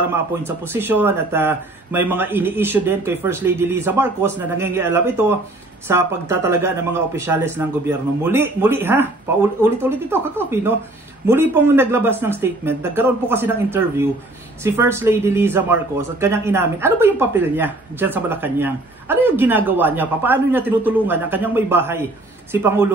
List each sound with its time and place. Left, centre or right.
0.5 s speech: centre